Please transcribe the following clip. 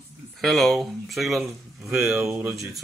Hello, przegląd wyjął rodziców.